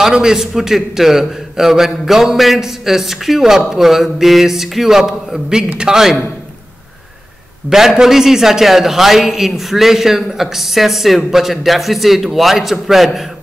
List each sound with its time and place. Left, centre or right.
0.0 s a man's voice: centre
7.7 s a man's voice: centre